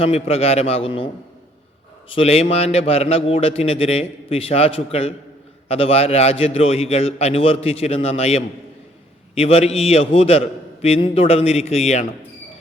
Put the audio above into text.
ഇപ്രകാരമാകുന്നു: സുലൈമാന്റെ ഭരണകൂടത്തിനെതിരെ പിശാചുക്കൾ അഥവാ രാജ്യദ്രോഹികൾ അനുവർത്തിച്ചിരുന്ന നയം ഇവർ ഈ യഹൂദർ പിന്തുടർന്നിരിക്കുകയാണ്.